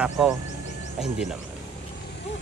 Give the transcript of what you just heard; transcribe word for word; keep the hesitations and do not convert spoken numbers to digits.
Ako. Ay, hindi naman.